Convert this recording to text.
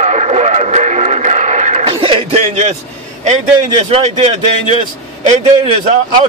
Hey, Dangerous. Hey, Dangerous, right there, Dangerous. Hey, Dangerous, I'll